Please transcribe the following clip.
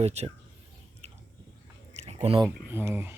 হয়েছে। কোনো।